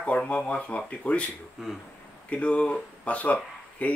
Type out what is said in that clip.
কৰ্ম মই সমাপ্তি কৰিছিলোঁ, কিন্তু পাছত সেই।